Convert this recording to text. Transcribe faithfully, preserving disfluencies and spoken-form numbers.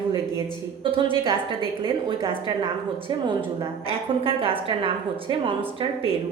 ভুলে গিয়েছি। প্রথম যে গাছটা দেখলেন ওই গাছটার নাম হচ্ছে মঞ্জুলা, এখনকার গাছটার নাম হচ্ছে মনস্টার পেরু।